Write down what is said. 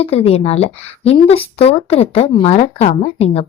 திருதியனால இந்த ஸ்தோத்திரத்தை மறக்காம நீங்க